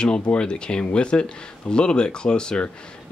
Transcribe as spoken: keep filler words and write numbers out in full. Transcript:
Board that came with it a little bit closer.